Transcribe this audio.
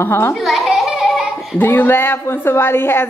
She's like, Do you laugh when somebody has